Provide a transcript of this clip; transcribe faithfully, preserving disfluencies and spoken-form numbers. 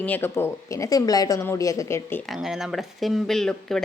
പോകും. പിന്നെ സിമ്പിളായിട്ടൊന്ന് മുടിയൊക്കെ കെട്ടി അങ്ങനെ നമ്മുടെ സിമ്പിൾ ലുക്ക് ഇവിടെ.